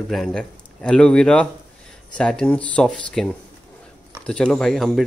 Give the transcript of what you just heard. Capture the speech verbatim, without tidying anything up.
Brand है, aloe vera satin soft skin. तो चलो भाई हम भी।